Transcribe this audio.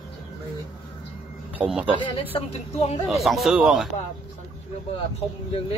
ធំមកទៅ នេះទឹមទទួងទេ សង្សឺបង បាទ សង្សឺបើធំយ៉ាងនេះ។